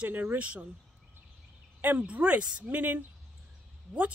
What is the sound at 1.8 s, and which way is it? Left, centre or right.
Speech, right.